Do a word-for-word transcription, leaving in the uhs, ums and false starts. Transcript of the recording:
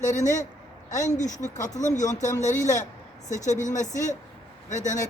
En güçlü katılım yöntemleriyle seçebilmesi ve denet.